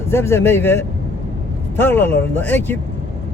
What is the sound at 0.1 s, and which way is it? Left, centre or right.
A man's voice, centre.